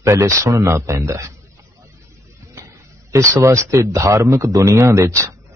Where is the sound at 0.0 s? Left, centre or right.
Right.